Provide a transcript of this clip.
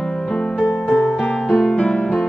(no speech)